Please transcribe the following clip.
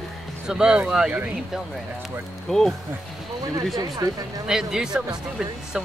So Bo, you're being filmed right now. Cool. Did we do something stupid? Do something stupid.